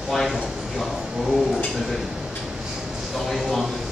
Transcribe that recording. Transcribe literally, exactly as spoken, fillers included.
画一条图就好。哦，在这里，懂我意思吗？